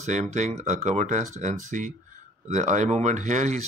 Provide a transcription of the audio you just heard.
Same thing, a cover test, and see the eye movement. Here he's